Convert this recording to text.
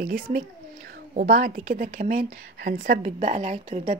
جسمك. وبعد كده كمان هنثبت بقى العطر ده.